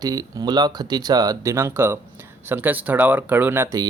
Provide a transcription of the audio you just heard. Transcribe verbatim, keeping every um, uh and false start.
मुलाखतीचा दिनांक संकेतस्थळावर कळविण्यात येईल.